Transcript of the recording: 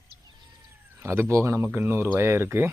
அது போக நமக்கு இன்னொரு வயம் இருக்குது.